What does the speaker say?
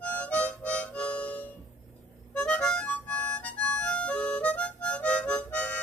(no speech)